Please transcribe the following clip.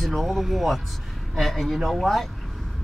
And all the warts. And you know what?